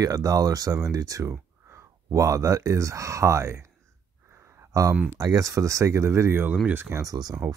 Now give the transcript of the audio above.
$1.72. Wow, that is high. I guess for the sake of the video, let me just cancel this and hope.